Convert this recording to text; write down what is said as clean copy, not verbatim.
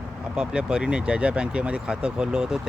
आपापल्या परीने ज्या ज्या बँकेमध्ये खातं खोललं होतं.